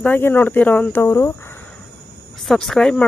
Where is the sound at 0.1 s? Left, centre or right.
Left.